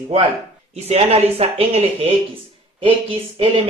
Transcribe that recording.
Igual. Y se analiza en el eje X, X, L.